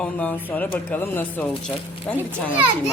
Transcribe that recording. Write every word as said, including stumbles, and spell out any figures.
Ondan sonra bakalım nasıl olacak. Ben de bir tane atayım.